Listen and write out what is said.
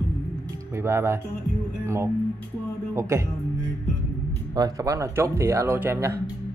13 3 1. Ok. Rồi các bác nào chốt thì alo cho em nha.